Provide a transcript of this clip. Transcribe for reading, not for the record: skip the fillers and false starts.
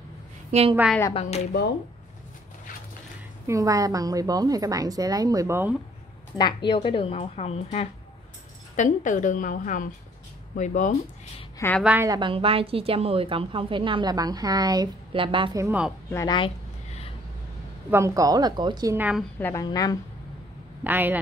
Ngang vai là bằng 14. Ngang vai là bằng 14 thì các bạn sẽ lấy 14 đặt vô cái đường màu hồng ha. Tính từ đường màu hồng 14. Hạ vai là bằng vai chia cho 10 cộng 0,5 là bằng 2 là 3,1 là đây. Vòng cổ là cổ chia 5 là bằng 5. Đây là.